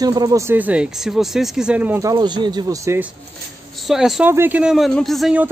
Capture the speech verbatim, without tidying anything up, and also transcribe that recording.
Para vocês aí, que se vocês quiserem montar a lojinha de vocês, só, é só vir aqui na, não precisa ir em outra.